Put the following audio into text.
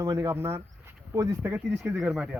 আনুমানিক আপনার 25 থেকে 30 কেজি করে মাটি।